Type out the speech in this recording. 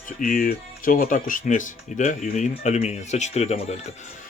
І цього також низ йде, і він алюміній. Це 4D моделька.